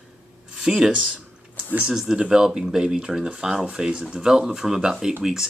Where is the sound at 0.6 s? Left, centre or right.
Centre.